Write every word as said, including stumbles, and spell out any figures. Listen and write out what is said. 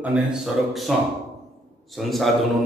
અને સંરક્ષણ, સંસાધનો.